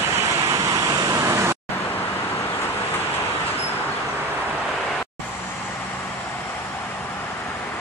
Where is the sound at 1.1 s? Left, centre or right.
Right.